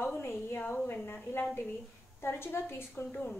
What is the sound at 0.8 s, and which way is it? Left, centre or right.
A woman's voice, left.